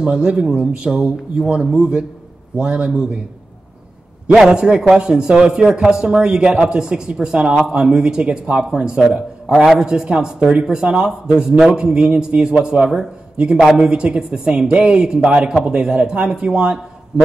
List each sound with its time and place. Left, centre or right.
0.0 s a woman's voice: centre
4.4 s a woman's voice: centre
17.1 s a sound: centre